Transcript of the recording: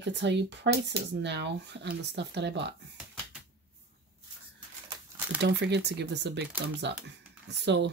I could tell you prices now on the stuff that I bought. But don't forget to give this a big thumbs up. So